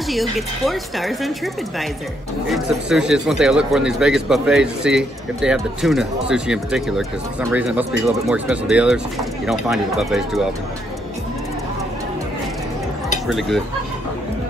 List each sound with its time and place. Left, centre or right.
0.1 s speech: centre
13.3 s speech: centre